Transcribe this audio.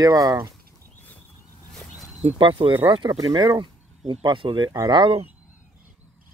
Lleva un paso de rastra primero, un paso de arado.